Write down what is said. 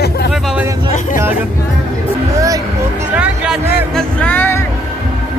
Ay, bawal yan, sir. Gago. Ay, sir, graduate na, sir!